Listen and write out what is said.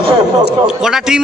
কটা টিম?